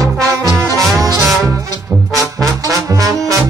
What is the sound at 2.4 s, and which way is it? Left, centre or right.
Trombone, right.